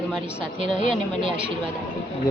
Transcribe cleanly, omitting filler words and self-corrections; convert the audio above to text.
મારી સાથે રહે અને મને આશીર્વાદ આપે.